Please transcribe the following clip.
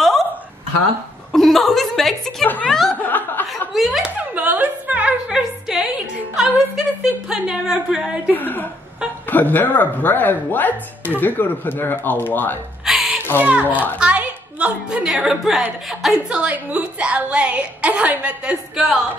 Huh? Moe's Mexican Grill? We went to Moe's for our first date. I was gonna say Panera Bread. Panera Bread? What? We did go to Panera a lot. A lot. I love Panera Bread until I moved to LA and I met this girl.